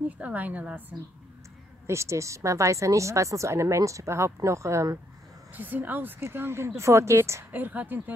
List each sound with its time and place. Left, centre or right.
0.2 s a woman's voice: right
1.9 s speech: right
5.5 s speech: right
6.8 s speech: right
7.5 s speech: right